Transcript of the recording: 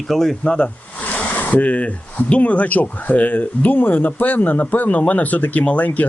Коли треба. Думаю, гачок. Думаю, напевно, у мене все-таки маленький.